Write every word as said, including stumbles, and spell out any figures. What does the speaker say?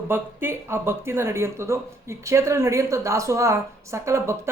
ಭಕ್ತಿ, ಆ ಭಕ್ತಿಯಿಂದ ನಡೆಯುವಂಥದ್ದು. ಈ ಕ್ಷೇತ್ರದಲ್ಲಿ ನಡೆಯುವಂಥ ದಾಸೋಹ ಸಕಲ ಭಕ್ತ.